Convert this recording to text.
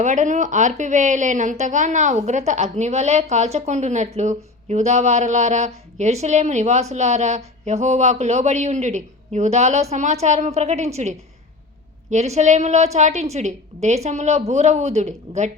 ఎవడనూ ఆర్పివేయలేనంతగా నా ఉగ్రత అగ్నివలె కాల్చకుండునట్లు యూదావారలారా, యెరూషలేము నివాసులారా, యెహోవాకు లోబడియుండుడి. యూదాలో సమాచారము ప్రకటించుడి, యెరూషలేములో చాటించుడి, దేశములో బూర ఊదుడి. గట్టి.